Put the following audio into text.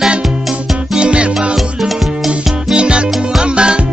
Nimefaulu, ninakuomba.